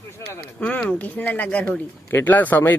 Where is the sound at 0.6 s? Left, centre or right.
Left.